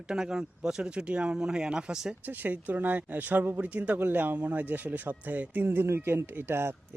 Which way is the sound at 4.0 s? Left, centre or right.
Right.